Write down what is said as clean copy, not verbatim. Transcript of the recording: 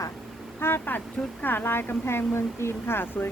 ผ้าตัดชุดค่ะ ลายกำแพงเมืองจีนค่ะ สวย